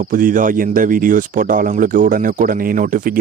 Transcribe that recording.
புதிதாக எந்த வீடியோஸ் போட்டாலும் உங்களுக்கு உடனுக்குடனே நோட்டிஃபிகேஷன்.